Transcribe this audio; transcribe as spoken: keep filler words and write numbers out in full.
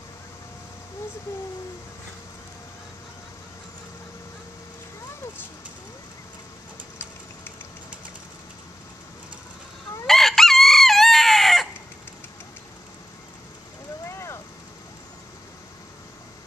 Elizabeth. Hi, little chicken. Hi, little chicken. Turn around.